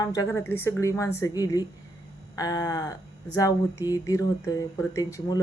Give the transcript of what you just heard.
आमच्या घरातली सगळी माणसं गेली. जाव होती, दीर होतं, परत त्यांची मुलं.